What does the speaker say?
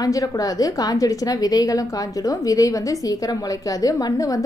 காஞ்சிடக்கூடாது. காஞ்சிடுச்சுன்னா விதைகளும் காஞ்சிடும். விதை வந்து சீக்கிரம் முளைக்காது. மண் வந்து